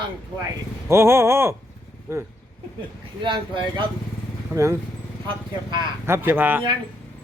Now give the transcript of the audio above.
ล้างถ้วย โหโหโห เออ ล้างถ้วยครับ ทำหยัง พับเสื้อผ้า พับเสื้อผ้า เนียน